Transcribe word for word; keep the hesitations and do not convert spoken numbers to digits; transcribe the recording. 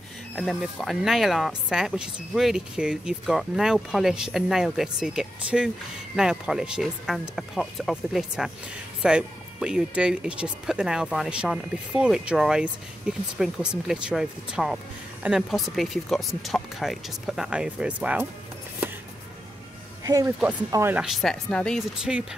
And then we've got a nail art set, which is really cute. You've got nail polish and nail glitter, so you get two nail polishes and a pot of the glitter. So what you would do is just put the nail varnish on, and before it dries, you can sprinkle some glitter over the top. And then possibly if you've got some top coat, just put that over as well. Here we've got some eyelash sets. Now these are two